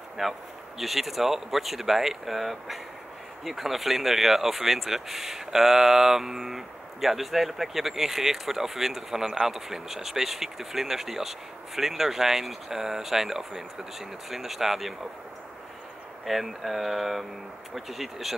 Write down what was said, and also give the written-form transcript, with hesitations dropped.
Nou, je ziet het al, bordje erbij. Hier kan een vlinder overwinteren. Ja, dus het hele plekje heb ik ingericht voor het overwinteren van een aantal vlinders. En specifiek de vlinders die als vlinder zijn de overwinteren. Dus in het vlinderstadium overwinteren. En wat je ziet is